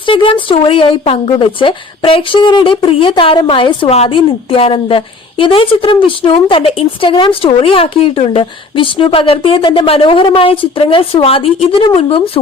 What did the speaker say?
Instagram സ്റ്റോറിയായി പങ്കുവച്ച് പ്രേക്ഷകരുടെ പ്രിയ താരമായ സ്വാതി നിത്യാനന്ദ്. ഇതേ ചിത്രം വിഷ്ണുവും തന്റെ ഇൻസ്റ്റഗ്രാം സ്റ്റോറി ആക്കിയിട്ടുണ്ട്. വിഷ്ണു പകർത്തിയ തന്റെ മനോഹരമായ ചിത്രങ്ങൾ സ്വാതി ഇതിനു മുൻപും.